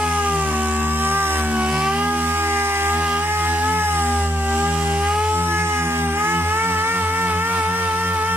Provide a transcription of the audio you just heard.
(no speech)